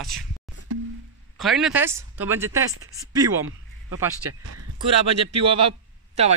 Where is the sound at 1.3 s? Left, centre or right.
Centre.